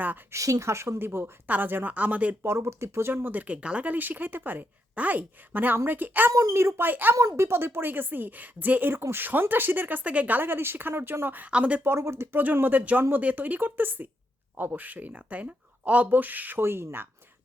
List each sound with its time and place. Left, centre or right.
0.3 s a woman's voice: right
2.4 s speech: right
6.3 s a woman's voice: right
7.2 s speech: right
11.5 s speech: centre
11.8 s a woman's voice: right
12.5 s speech: right